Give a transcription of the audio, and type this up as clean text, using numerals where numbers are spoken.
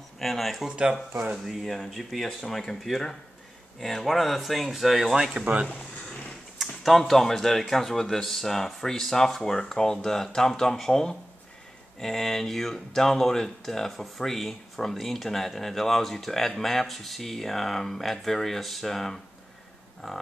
And I hooked up the GPS to my computer. And one of the things I like about TomTom is that it comes with this free software called TomTom Home, and you download it for free from the internet, and it allows you to add maps. You see, add various